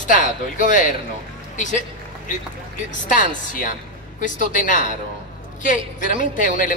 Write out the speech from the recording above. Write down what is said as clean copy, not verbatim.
Stato, il governo, dice, stanzia questo denaro che veramente è un elemento.